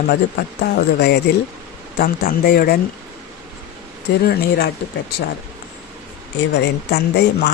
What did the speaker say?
தமது 10வது வயதில் தம் தந்தையுடன் திருநீராட்டு பெற்றார். இவரின் தந்தை